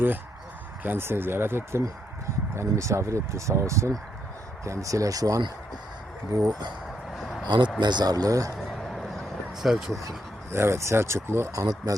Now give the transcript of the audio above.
Kendisini ziyaret ettim. Beni misafir etti sağ olsun. Kendisiyle şu an bu anıt mezarlığı Selçuklu. Evet, Selçuklu anıt mezarlığı.